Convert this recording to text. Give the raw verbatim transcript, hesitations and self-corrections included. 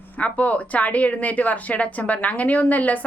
അപ്പോ ചാടി എഴുന്നേറ്റ് വർഷയുടെ അച്ഛൻ പറഞ്ഞു, അങ്ങനെയൊന്നല്ല.